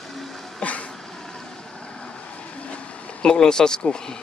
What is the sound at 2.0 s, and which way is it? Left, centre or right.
Vehicle, left.